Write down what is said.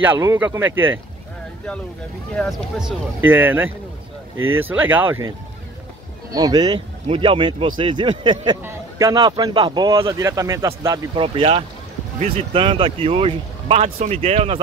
E aluga, como é que é? É, a gente aluga, é R$ 20 por pessoa. É, né? Minutos, é. Isso, legal, gente. Vamos ver mundialmente vocês, viu? Canal Afrânio Barbosa, diretamente da cidade de Propriá, visitando aqui hoje Barra de São Miguel, nas